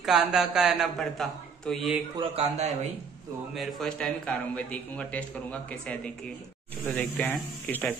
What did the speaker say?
कांदा का है ना भरता, तो ये पूरा कांदा है भाई। तो मेरे फर्स्ट टाइम ही खा रहा हूँ भाई, देखूंगा टेस्ट करूंगा कैसे है, देखिए। चलो देखते हैं किस टाइप।